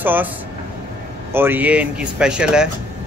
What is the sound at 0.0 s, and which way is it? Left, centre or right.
Speech, centre.